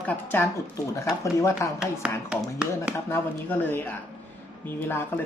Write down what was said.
กับจานอุดตูดนะครับพอดีว่าทางภาคอีสานของมาเยอะนะครับนะวันนี้ก็เลย มีเวลาก็เลย